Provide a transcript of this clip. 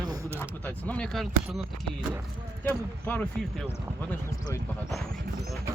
Треба буде запитатися. Ну, мені кажеться, що воно таке йде. Хоча б пару фільтрів, вони ж не стоять багато грошей.